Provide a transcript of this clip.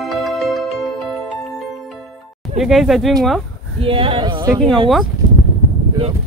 You guys are doing well? Yes. Taking a walk? Yeah.